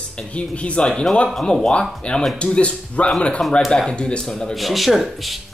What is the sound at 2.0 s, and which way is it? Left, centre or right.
Speech, centre.